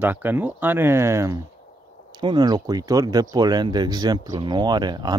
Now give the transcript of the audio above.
Dacă nu are un înlocuitor de polen, de exemplu, nu are